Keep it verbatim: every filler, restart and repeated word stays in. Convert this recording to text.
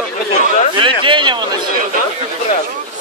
Бюллетени выносили.